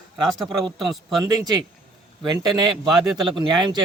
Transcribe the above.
రాష్ట్ర ప్రభుత్వం స్పందించి వెంటనే బాధితులకు న్యాయం.